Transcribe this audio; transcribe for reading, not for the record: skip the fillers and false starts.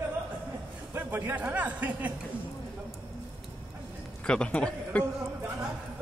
भाई बढ़िया था ना। खत्म।